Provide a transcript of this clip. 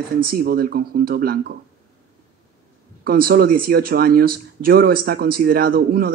Defensivo del conjunto blanco. Con solo 18 años, Yoro está considerado uno